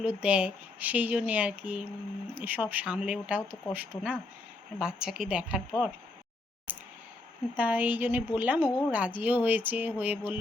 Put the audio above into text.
দেয়, সেই জন্যে আর কি। সব সামলে ওঠাও তো কষ্ট না বাচ্চাকে দেখার পর। তা এই জন্যে বললাম, ও রাজিও হয়েছে, হয়ে বলল।